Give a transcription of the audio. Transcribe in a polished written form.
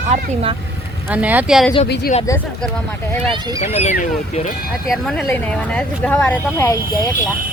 આરતીમાં. અને અત્યારે જો બીજી વાર દર્શન કરવા માટે આવ્યા છીએ. તને લઈને આવ્યો અત્યારે? અત્યારે મને લઈને આવ્યા ને આજે સવારે તમે આવી ગયા એકલા.